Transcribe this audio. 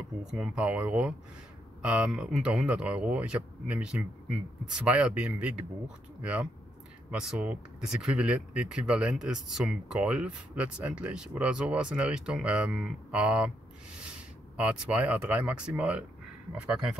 Buchen um ein paar Euro, unter 100 Euro. Ich habe nämlich einen Zweier BMW gebucht, ja, was so das Äquivalent ist zum Golf letztendlich oder sowas in der Richtung. A2, A3 maximal, auf gar keinen Fall.